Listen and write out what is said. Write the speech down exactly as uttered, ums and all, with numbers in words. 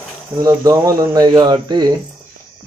ఇందులో దోమలు ఉన్నాయి కాబట్టి.